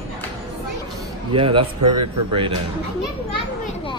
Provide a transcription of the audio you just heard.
Yeah, that's perfect for Brayden. I can run with it.